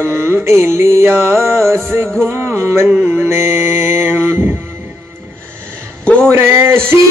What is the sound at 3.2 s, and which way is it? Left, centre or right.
Mantra, right.